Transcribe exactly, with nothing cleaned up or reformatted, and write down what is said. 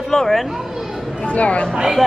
Lauren. Where's Lauren?